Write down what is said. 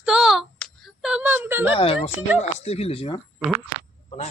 তো তামাম। নাই, বস্তুটো আস্তে ফিল হৈছে না। নাই।